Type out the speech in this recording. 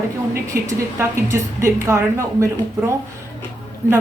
کے اوہنے کھچ دتا کہ جس دے کارن میں میرے اپروں۔